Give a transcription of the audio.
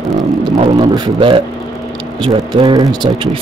The model number for that is right there. It's actually